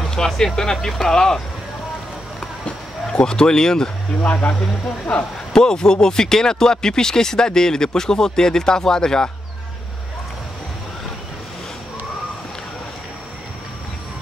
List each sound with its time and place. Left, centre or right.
0.0 s a sound: centre
0.6 s speech: centre
3.1 s speech: centre
4.2 s speech: left
5.5 s speech: centre